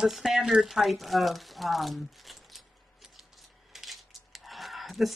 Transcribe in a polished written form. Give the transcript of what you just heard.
The standard type of